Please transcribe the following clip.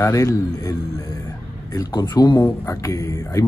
El consumo a que hay